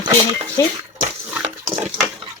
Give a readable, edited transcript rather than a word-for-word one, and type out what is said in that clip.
দিয়ে নিচ্ছি।